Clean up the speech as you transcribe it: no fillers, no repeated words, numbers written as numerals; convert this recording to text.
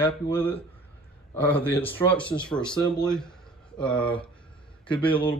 Happy with it. The instructions for assembly could be a little